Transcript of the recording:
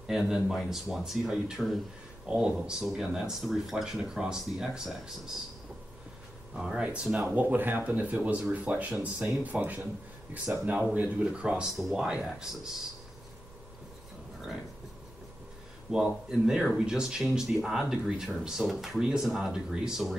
And then minus 1. See how you turn all of those. So again, that's the reflection across the x-axis. All right, so now what would happen if it was a reflection, same function, except now we're going to do it across the y-axis. All right. Well, in there, we just changed the odd degree term. So 3 is an odd degree, so we're